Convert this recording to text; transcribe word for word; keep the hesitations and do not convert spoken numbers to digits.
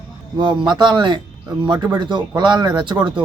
మతాలని మట్టుబెడుతూ, కులాలని రెచ్చగొడుతూ.